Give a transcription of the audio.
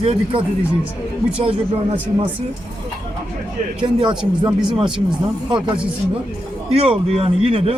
Dikkat edeceğiz. Bu çay ocaklarının açılması kendi açımızdan, bizim açımızdan, halk açısından iyi oldu yani yine de.